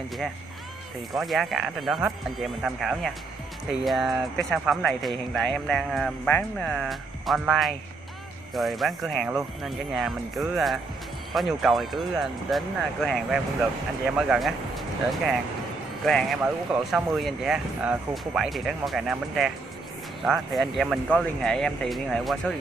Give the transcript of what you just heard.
Anh chị ha. Thì có giá cả trên đó hết, anh chị em mình tham khảo nha. Thì cái sản phẩm này thì hiện tại em đang bán online rồi bán cửa hàng luôn, nên cả nhà mình cứ có nhu cầu thì cứ đến cửa hàng của em cũng được. Anh chị em ở gần á, đến cửa hàng. Cửa hàng em ở quốc lộ 60 nha anh chị ha, khu phố 7 thị trấn Mỏ Cày Nam, Bến Tre. Đó, thì anh chị em mình có liên hệ em thì liên hệ qua số điện.